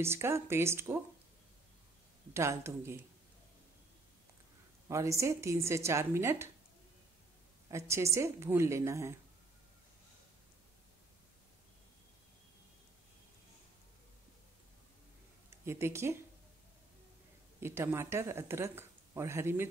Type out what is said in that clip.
मिर्च का पेस्ट को डाल दूंगी और इसे 3 से 4 मिनट अच्छे से भून लेना है। ये देखिए, ये टमाटर, अदरक और हरी मिर्च।